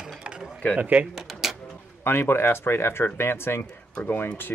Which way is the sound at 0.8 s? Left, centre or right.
Right.